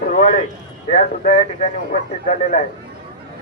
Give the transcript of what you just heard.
सुरवाडे या सुद्धा या ठिकाणी उपस्थित झालेल्या आहेत.